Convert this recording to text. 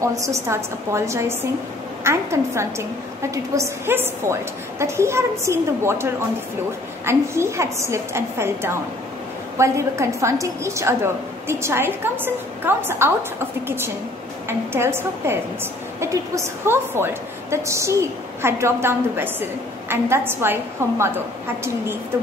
Also starts apologizing and confronting that it was his fault that he hadn't seen the water on the floor and he had slipped and fell down. While they were confronting each other, the child comes out of the kitchen and tells her parents that it was her fault that she had dropped down the vessel and that's why her mother had to leave the